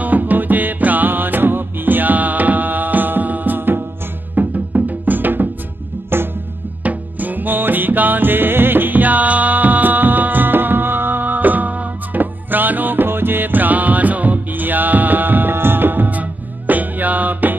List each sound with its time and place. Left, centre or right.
0.0 s music: right
6.8 s music: right